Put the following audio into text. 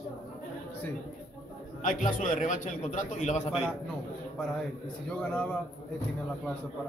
Sí. Hay cláusula de revancha en el contrato y la vas a pedir. No, para él. Y si yo ganaba, él tenía la cláusula para.